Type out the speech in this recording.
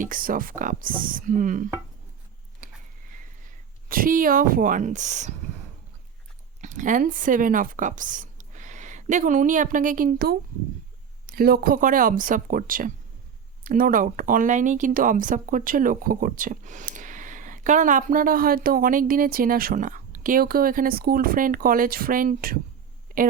Six of Cups, Three of Wands and Seven of Cups. দেখুন, উনি আপনাকে কিন্তু লক্ষ্য করে, অবজার্ভ করছে, নো ডাউট। অনলাইনেই কিন্তু অবজার্ভ করছে, লক্ষ্য করছে, কারণ আপনারা হয়তো অনেক দিনের চেনাশোনা, কেউ কেউ এখানে school friend, college friend.